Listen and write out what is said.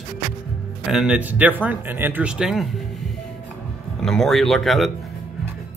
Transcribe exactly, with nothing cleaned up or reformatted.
And it's different and interesting. And the more you look at it,